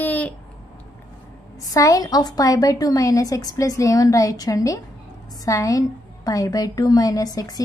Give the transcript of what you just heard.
Sine of pi by 2 minus x ప్లేస్లో ఏమని రాయొచ్చు అండి? Sine pi by 2 minus x.